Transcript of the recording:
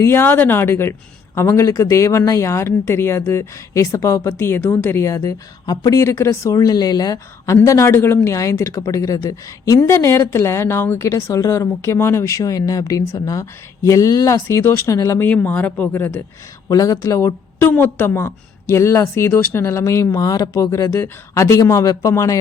தெரியாத நாடுகள், அவங்களுக்கு தேவன்னா யாருன்னு தெரியாது, ஏசப்பாவை பற்றி எதுவும் தெரியாது. அப்படி இருக்கிற சூழ்நிலையில் அந்த நாடுகளும் நியாயம் தீர்க்கப்படுகிறது. இந்த நேரத்தில் நான் உங்ககிட்ட சொல்கிற ஒரு முக்கியமான விஷயம் என்ன அப்படின்னு சொன்னால், எல்லா சீதோஷ்ண நிலைமையும் மாறப்போகிறது. உலகத்தில் ஒட்டு மொத்தமாக எல்லா சீதோஷ்ண நிலைமையும் மாறப்போகிறது. அதிகமாக வெப்பமான